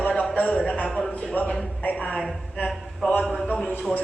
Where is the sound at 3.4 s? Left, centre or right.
Centre.